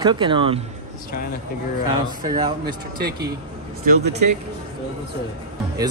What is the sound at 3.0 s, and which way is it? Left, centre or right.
Speech, right.